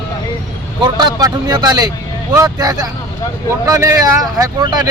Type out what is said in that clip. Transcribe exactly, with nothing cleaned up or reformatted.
कोर्टात पाठवण्यात आले व त्या कोर्टाने या हायकोर्टाने.